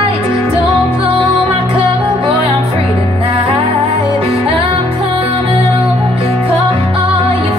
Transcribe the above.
Don't blow my cover, boy, I'm free tonight. I'm coming over, call all your